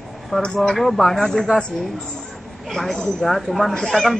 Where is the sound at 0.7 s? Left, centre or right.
Centre.